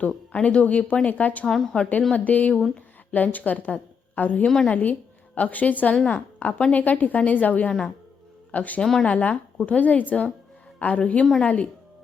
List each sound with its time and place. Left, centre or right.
0.0 s speech: left
1.5 s speech: centre
2.1 s a woman's voice: left
4.4 s speech: centre
4.7 s a woman's voice: left
7.7 s speech: centre
8.5 s a woman's voice: left
8.8 s speech: centre
9.0 s a woman's voice: left